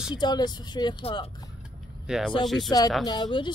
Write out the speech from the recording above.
$80 for 3 o'clock. Yeah, so we said no, we'll just.